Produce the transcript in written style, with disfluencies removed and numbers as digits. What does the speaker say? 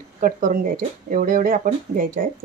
Cut करून घ्यायचे, एवढे एवढे आपण घ्यायचे आहेत.